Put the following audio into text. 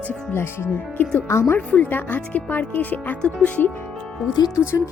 ফুল আসেনি, কিন্তু আমার ফুলটা আজকে পার্কে এসে এত খুশি। ওদের দুজনকে।